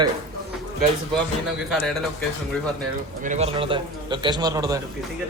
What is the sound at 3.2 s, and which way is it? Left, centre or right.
A man's voice, right.